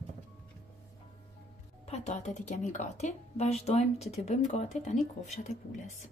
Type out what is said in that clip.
Patatet i kemi gati, vazhdojmë që t'i bëjmë gati tani kofshat e pulës.